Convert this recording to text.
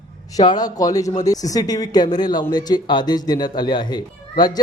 शाळा कॉलेजमध्ये CCTV कॅमेरे लावण्याचे आदेश देण्यात आले आहे. राज्य.